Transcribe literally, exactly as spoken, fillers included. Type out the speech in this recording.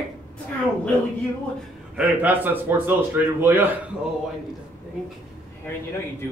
Down, will you? Hey, pass that Sports Illustrated, will ya? Oh, I need to think. Aaron, you know you do.